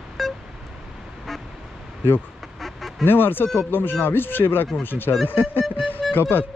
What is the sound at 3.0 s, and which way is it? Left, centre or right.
Speech, left.